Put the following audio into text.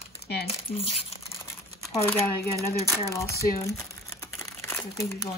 And you probably gotta get another parallel soon. I think we've only